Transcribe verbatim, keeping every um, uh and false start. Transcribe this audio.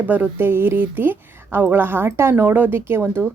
ಬರುತ್ತೆ ಈ ರೀತಿ. ಅವುಗಳ ಆಟ ನೋಡೋದಕ್ಕೆ ಒಂದು.